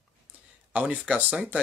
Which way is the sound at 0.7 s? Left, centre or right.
Centre.